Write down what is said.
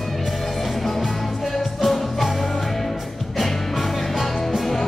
Essas palavras que eu estou lhe falando tem uma verdade pura.